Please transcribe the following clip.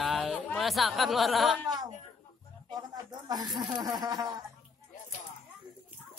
Masakan wara.